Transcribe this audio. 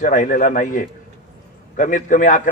राहिलेला नाहीये. कमीत कमी 11.